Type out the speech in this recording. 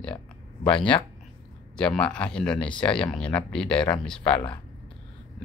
Ya, banyak jamaah Indonesia yang menginap di daerah Misfalah.